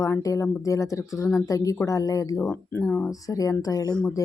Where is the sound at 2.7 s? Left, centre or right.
Left.